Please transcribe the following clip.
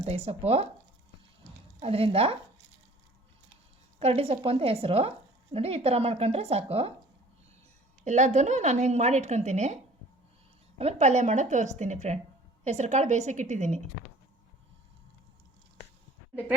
ಈ ಸೊಪ್ಪು, ಅದರಿಂದ ಕರಡಿ ಸೊಪ್ಪು ಅಂತ ಹೆಸರು. ನೋಡಿ, ಈ ಥರ ಮಾಡ್ಕೊಂಡ್ರೆ ಸಾಕು. ಎಲ್ಲದನ್ನು ನಾನು ಹಿಂಗೆ ಮಾಡಿ ಇಟ್ಕೊತೀನಿ. ಆಮೇಲೆ ಪಲ್ಯ ಮಾಡೋದು ತೋರಿಸ್ತೀನಿ ಫ್ರೆಂಡ್. ಹೆಸ್ರು ಕಾಳು ಬೇಯಿಸೋಕೆ ಇಟ್ಟಿದ್ದೀನಿ. ನೋಡಿ.